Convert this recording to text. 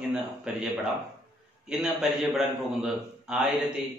ഇന്ന് പരിചയപ്പെടാം. ഇന്ന് പരിചയപ്പെടാൻ പോകുന്നത് 1000.